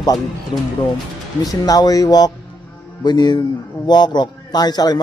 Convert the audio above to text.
Babi brum brum machine nawi wok buini wok rok tai chalai.